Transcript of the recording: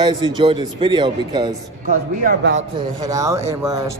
Guys enjoyed this video because we are about to head out and we're